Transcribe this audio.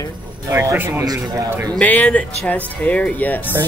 Like Christian Wonders are pretty Man chest hair, yes.